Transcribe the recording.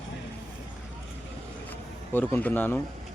కోరుకుంటున్నాను.